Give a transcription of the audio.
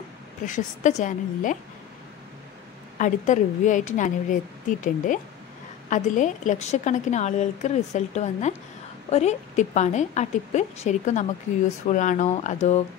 പ്രശസ്ത ചാനലിലെ അടുത്ത റിവ്യൂ ആയിട്ട് ഞാനിവിടെ എത്തിയിട്ടുണ്ട്. അതിൽ ലക്ഷക്കണക്കിന് ആളുകൾക്ക് റിസൾട്ട് വന്ന ഒരു ടിപ്പാണ്. ആ ടിപ്പ് ശരിക്കും നമുക്ക് യൂസ്ഫുൾ ആണോ അതോ